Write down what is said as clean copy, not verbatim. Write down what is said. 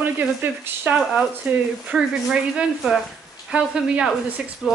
I want to give a big shout out to Proving Raven for helping me out with this Explore.